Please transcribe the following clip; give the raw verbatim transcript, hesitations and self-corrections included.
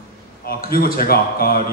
아, 그리고 제가 아까.